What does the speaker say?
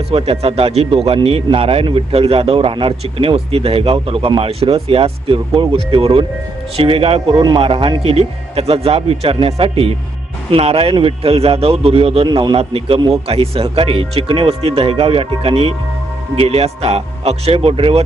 व त्याचा दाजी दोघांनी नारायण विठ्ठल जाधव, राहणार चिकणे वस्ती, दहेगाव, तालुका माळशिरस यास किरकोळ गोष्टीवरून शिवेगाळ करून मारहाण केली. त्याचा जाब विचारण्यासाठी नारायण विठ्ठल जाधव, दुर्योधन नवनाथ निकम व काही सहकारी चिकणे वस्ती दहेगाव या ठिकाणी गेले असता अक्षय बोडरे व